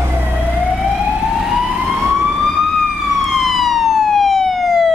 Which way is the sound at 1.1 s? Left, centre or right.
Centre.